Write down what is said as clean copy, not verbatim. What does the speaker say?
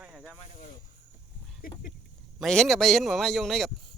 ไม่เห็นกับไม่เห็นว่าไม่ยงไหนกับ